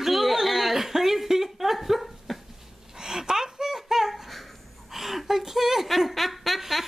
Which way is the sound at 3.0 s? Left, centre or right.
Right.